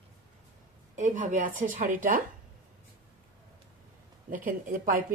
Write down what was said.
এইভাবে আছে শাড়িটা, দেখেন এই পাইপিং।